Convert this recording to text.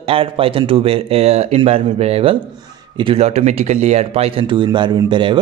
Add Python 2 environment variable. It will automatically add Python 2 environment variable.